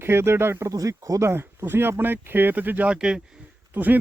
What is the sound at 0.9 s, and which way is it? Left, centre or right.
Speech, right.